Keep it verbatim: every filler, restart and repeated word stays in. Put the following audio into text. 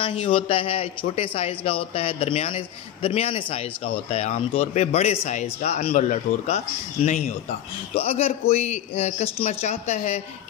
ही होता है, छोटे साइज़ का होता है, दरमियाने दरमियाने साइज़ का होता है, आमतौर पे बड़े साइज़ का अनवर लाठौर का नहीं होता। तो अगर कोई कस्टमर चाहता है।